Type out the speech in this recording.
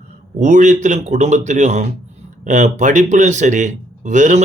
ஊழியத்திலும் குடும்பத்திலும் படிப்பிலும் சரி, வெறுமை.